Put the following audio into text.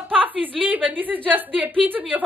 Puffy sleeve, and this is just the epitome of a